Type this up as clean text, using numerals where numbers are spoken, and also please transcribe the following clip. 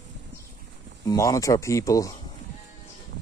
Monitor people.